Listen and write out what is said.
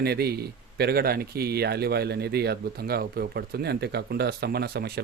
అనేది పెరగడానికి ఈ ఆలివ్ ఆయిల్ అనేది అద్భుతంగా ఉపయోగపడుతుంది. అంతేకాకుండా స్తంభన సమస్యలు.